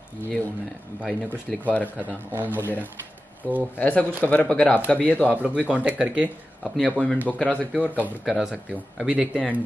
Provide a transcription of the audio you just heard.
ये होना है, भाई ने कुछ लिखवा रखा था ओम वगैरह। तो ऐसा कुछ कवर अप अगर आपका भी है तो आप लोग भी कांटेक्ट करके अपनी अपॉइंटमेंट बुक करा सकते हो और कवर करा सकते हो। अभी देखते हैं।